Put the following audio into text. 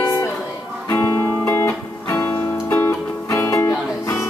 Spell it? To be honest.